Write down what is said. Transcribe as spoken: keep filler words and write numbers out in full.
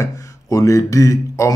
kò lè di ọmọ.